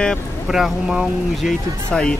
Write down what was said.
Pra arrumar um jeito de sair.